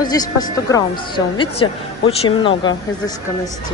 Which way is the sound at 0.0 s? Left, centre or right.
Centre.